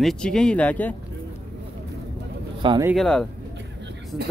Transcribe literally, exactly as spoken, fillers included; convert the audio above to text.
Necha ekan yili aka? Qani egalari? Sizda.